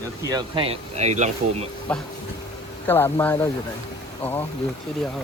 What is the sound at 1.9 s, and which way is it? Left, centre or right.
Speech, centre.